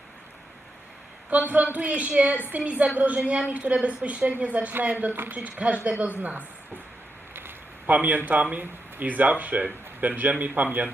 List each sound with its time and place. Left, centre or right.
1.3 s a woman's voice: right
5.4 s a woman's voice: right
7.9 s a woman's voice: right